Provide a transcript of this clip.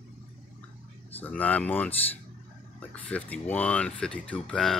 So 9 months, like 51, 52 pounds.